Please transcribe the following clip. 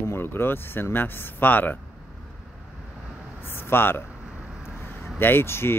Fumul gros se numea sfară. Sfară. De aici.